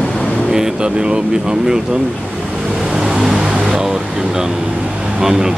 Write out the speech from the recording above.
Ini tadi lobi Hamilton, Tower King dan Hamilton.